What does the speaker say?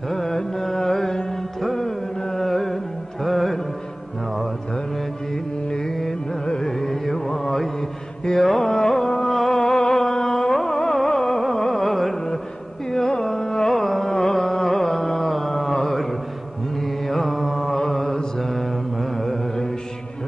Tenen tenen ten nater diline vay yar yar niyazem.